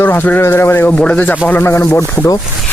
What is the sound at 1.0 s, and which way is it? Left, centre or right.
Speech, left.